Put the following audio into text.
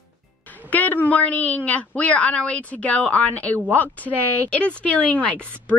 Good morning. We are on our way to go on a walk today. It is feeling like spring.